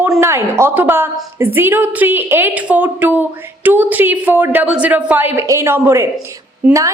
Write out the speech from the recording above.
9 অথবা 03842234005 এই নম্বরে। 9।